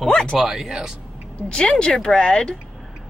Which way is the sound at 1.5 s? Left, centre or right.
Left.